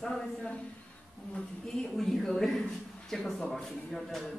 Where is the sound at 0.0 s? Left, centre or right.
Centre.